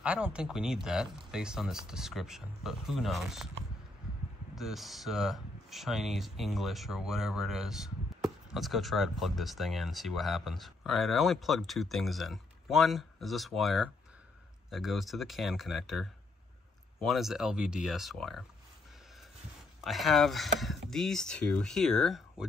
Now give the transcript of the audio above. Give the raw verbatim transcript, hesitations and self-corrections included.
I don't think we need that based on this description, but who knows? This uh, Chinese English or whatever it is. Let's go try to plug this thing in and see what happens. All right, I only plugged two things in. One is this wire that goes to the C A N connector. One is the L V D S wire. I have these two here, which